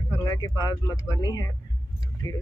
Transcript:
दरभंगा के बाद मधुबनी है, फिर।